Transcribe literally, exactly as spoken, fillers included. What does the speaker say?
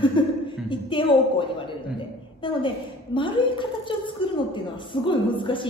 一定方向に割れるので、なので丸い形を作るのっていうのはすごい難しい。